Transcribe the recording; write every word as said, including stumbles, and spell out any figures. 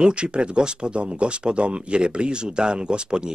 Muči pred Gospodom, Gospodom, jer je blizu dan Gospodnji.